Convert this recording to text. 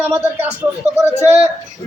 আমাদেরকে আশ্বস্ত করেছে।